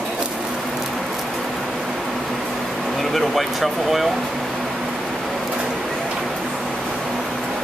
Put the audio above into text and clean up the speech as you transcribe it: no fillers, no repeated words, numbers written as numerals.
A little bit of white truffle oil.